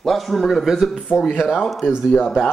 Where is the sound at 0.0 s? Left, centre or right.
Centre.